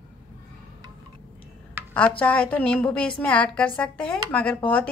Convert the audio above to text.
आप चाहे तो नींबू भी इसमें ऐड कर सकते हैं, मगर बहुत ही।